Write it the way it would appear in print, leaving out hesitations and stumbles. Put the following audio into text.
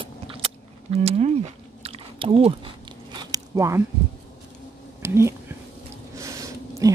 อู้ หวาน นี่